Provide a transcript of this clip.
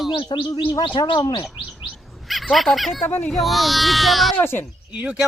સંદુજીની વાત હેડો અમને તો તરખે તમે ઈ કહેવા આવ્યો છે ને. ઈયું કે.